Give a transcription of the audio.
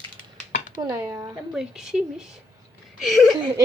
Bu ne ya? Bu ekşiymiş.